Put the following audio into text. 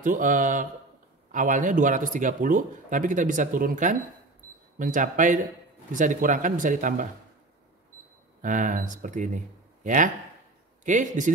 Itu awalnya 230, tapi kita bisa turunkan mencapai, bisa dikurangkan, bisa ditambah. Nah, seperti ini ya. Oke, di sini.